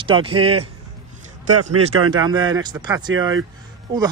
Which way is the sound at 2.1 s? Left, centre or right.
Centre.